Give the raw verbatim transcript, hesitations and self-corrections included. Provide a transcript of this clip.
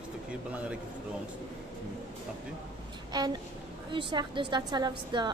Stuk heel belangrijk is voor ons. Snap u? En u zegt dus dat zelfs de